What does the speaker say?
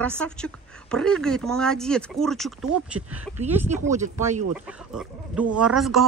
Красавчик. Прыгает, молодец, курочек топчет, песни ходит, поет. Да, разговаривает.